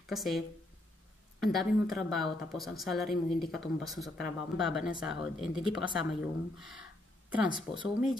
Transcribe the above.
Kasi ang dami mong trabaho, tapos ang salary mo hindi katumbas sa trabaho, baba ng sahod, and hindi pa kasama yung transpo. So, medyo